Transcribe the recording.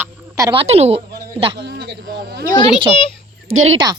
తర్వాత నువ్వు దా, కూర్చో. జరిగిటా.